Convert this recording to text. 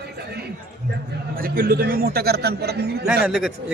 म्हणजे पिल्लू तुम्ही मोठं करता आणि परत मग विकून नाही, लगेच.